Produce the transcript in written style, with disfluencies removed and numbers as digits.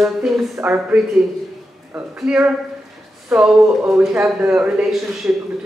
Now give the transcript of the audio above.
Things are pretty clear. So we have the relationship between